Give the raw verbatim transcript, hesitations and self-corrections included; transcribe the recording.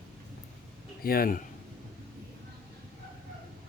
Yan.